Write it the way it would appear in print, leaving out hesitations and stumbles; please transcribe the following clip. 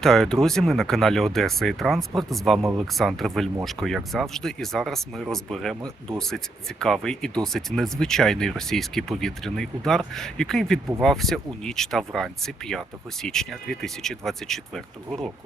Вітаю, друзі! Ми на каналі Одеса і Транспорт. З вами Олександр Вельможко, як завжди. І зараз ми розберемо досить цікавий і досить незвичайний російський повітряний удар, який відбувався у ніч та вранці 5 січня 2024 року.